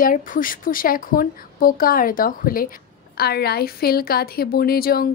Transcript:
যার ফুসফুস এখন পোকার দখলে, আর রাইফেল কাঁধে বনে।